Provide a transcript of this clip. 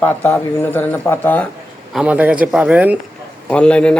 পাতা, বিভিন্ন ধরনের পাতা আমাদের কাছে পাবেন অনলাইনে।